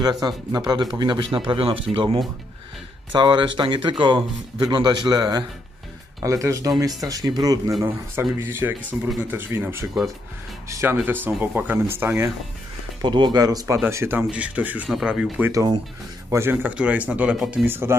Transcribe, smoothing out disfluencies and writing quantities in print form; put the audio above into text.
Tak naprawdę powinna być naprawiona w tym domu. Cała reszta nie tylko wygląda źle, ale też dom jest strasznie brudny. No, sami widzicie, jakie są brudne te drzwi na przykład. Ściany też są w opłakanym stanie. Podłoga rozpada się tam, gdzieś ktoś już naprawił płytą. Łazienka, która jest na dole pod tymi schodami.